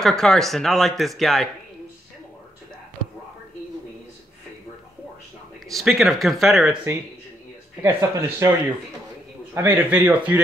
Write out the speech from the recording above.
Carson, I like this guy. Speaking of Confederacy, I got something to show you. I made a video a few